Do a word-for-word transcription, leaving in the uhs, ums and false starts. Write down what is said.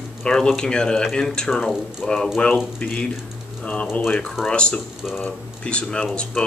Are looking at an internal uh, weld bead uh, all the way across the uh, piece of metal's boat.